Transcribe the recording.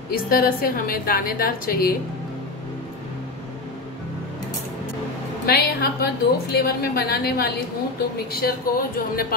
इस तरह से हमें दानेदार चाहिए। मैं यहाँ पर दो फ्लेवर में बनाने वाली हूँ, तो मिक्सचर को जो हमने